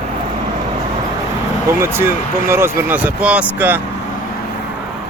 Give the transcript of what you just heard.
Повнорозмірна запаска.